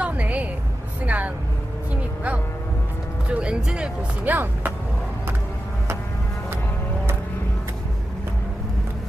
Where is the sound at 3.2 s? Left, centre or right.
Centre.